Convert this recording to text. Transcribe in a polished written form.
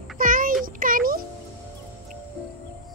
Bye, Kami.